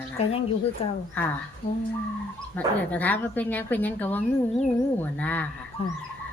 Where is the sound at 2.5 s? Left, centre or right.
Centre.